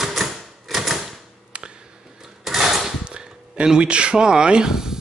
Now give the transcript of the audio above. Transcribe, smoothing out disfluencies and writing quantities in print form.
And we try